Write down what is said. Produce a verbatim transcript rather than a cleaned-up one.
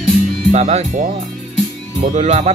Và bác có một đôi loa bass.